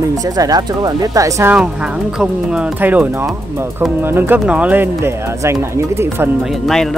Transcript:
Mình sẽ giải đáp cho các bạn biết tại sao hãng không thay đổi nó mà không nâng cấp nó lên để giành lại những cái thị phần mà hiện nay nó.